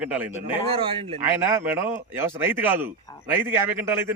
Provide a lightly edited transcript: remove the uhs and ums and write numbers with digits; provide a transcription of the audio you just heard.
Quintal అయిందండి. ఆయన madam వ్యవసాయ రైతు కాదు, రైతుకి 50 క్వింటాలు అయితే.